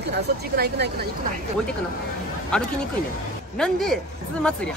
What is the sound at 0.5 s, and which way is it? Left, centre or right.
Speech, right.